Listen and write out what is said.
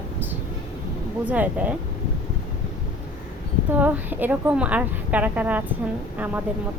বুঝায় দেয়। তো এরকম আর কারা কারা আছেন আমাদের মতো?